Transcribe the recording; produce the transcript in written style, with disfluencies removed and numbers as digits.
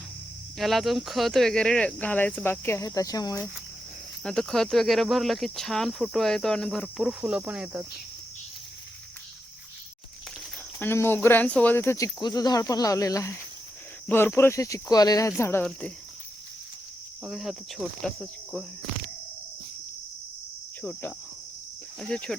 याला अजून खत वगैरे घालायचं बाकी आहे, त्याच्यामुळे आता खत वगैरे भरलं की छान फुटवा येतो आणि भरपूर फुलं पण येतात. आणि मोगऱ्यांसोबत इथे चिक्कूचं झाड पण लावलेलं आहे. भरपूर असे चिक्कू आलेले आहेत झाडावरती. बघा, हा तर छोटासा चिक्कू आहे, छोटा, असे छोटे.